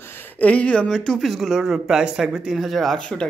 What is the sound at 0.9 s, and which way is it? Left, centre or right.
Speech, centre.